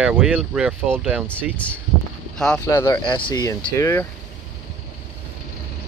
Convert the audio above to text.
Rear wheel, rear fold down seats, half leather SE interior.